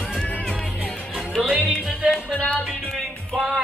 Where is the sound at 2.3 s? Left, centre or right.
Left.